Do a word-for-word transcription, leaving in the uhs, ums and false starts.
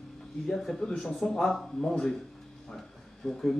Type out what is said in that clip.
Il y a très peu de chansons à manger. Voilà. Donc, euh,